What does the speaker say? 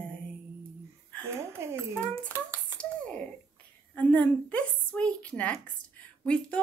Yay. Fantastic. And then this week next, we thought